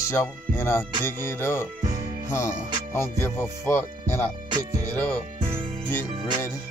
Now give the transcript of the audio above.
Shovel and I dig it up. Huh, I don't give a fuck and I pick it up. Get ready.